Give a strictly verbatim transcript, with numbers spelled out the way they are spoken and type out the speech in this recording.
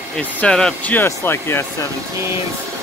It's set up just like the S seventeens.